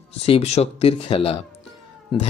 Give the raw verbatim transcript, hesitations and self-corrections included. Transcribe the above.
শিবশক্তির খেলা।